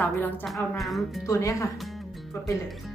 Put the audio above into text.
าวเวลาจะเอาน้ำตัวเนี้ยค่ะ รดไปเลย